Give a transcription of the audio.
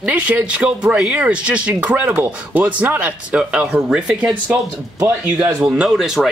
This head sculpt right here is just incredible. Well, it's not a horrific head sculpt, but you guys will notice right